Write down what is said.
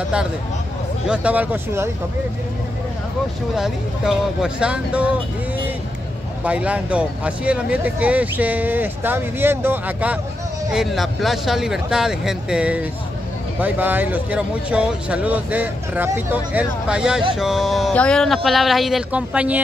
Tarde. Yo estaba algo sudadito, miren, miren, miren, miren, algo sudadito, gozando y bailando. Así el ambiente que se está viviendo acá en la Plaza Libertad, gente. Bye bye, los quiero mucho. Saludos de Rapito el Payaso. Ya oyeron las palabras ahí del compañero.